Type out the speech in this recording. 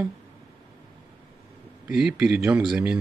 И перейдем к замене.